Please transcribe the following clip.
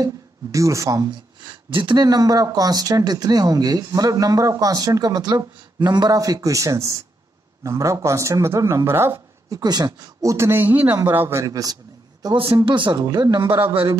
Dual form में। जितने number of constant इतने होंगे, मतलब number of constant का मतलब number of equations, number of constant मतलब number of equation, उतने ही number of variables बनेंगे। तो बहुत सिंपल सा रूल है, number of variable.